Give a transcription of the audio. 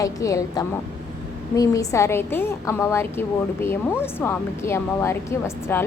పైకి వెళ్తాము. మేము ఈసారి అయితే అమ్మవారికి ఓడి బియ్యము, స్వామికి అమ్మవారికి వస్త్రాలు.